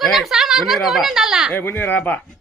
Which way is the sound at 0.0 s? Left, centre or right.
Centre.